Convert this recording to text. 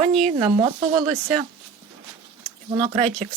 Намотувалося, і воно крайчик.